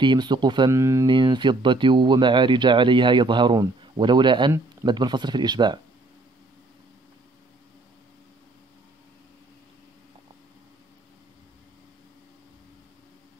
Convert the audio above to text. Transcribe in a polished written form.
سقفا من فضة ومعارج عليها يظهرون، ولولا أن مد منفصل في الإشباع.